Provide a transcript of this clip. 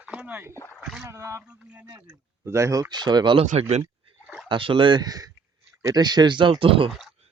যাই হোক, সবাই ভালো থাকবেন। আসলে এটাই শেষ জাল তো।